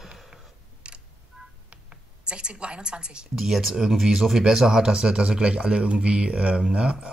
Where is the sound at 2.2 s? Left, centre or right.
Right.